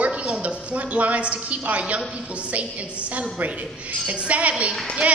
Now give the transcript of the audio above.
Working on the front lines to keep our young people safe and celebrated. And sadly,